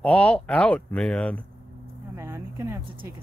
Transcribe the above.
All out, man. Yeah, man, you're gonna have to take a